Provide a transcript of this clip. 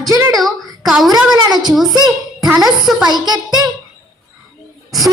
అర్జునుడు కౌరవులను చూసి ధనుస్సు పైకెత్తి.